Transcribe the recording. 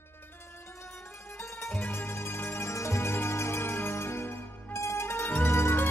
(no speech)